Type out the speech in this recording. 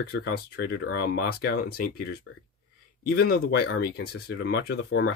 Were concentrated around Moscow and St. Petersburg. Even though the White Army consisted of much of the former